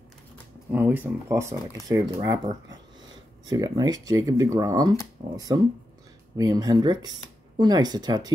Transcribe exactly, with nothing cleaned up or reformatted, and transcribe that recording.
Well, at least on the plus side, I can save the wrapper. So we got nice Jacob deGrom. Awesome. Liam Hendriks. Oh, nice, a Tatis.